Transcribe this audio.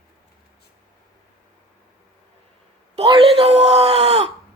빨리 나와!